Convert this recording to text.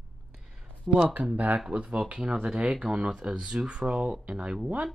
Welcome back with Volcano of the Day, going with Azufral, and I want